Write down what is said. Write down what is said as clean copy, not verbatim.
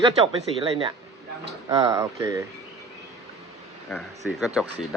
กระจกเป็นสีอะไรเนี่ย โอเค สีกระจกสีดำ